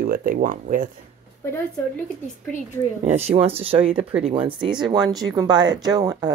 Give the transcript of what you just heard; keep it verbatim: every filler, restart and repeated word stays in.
What they want with. But also, look at these pretty drills. Yeah, she wants to show you the pretty ones. These are ones you can buy at Joe. Uh,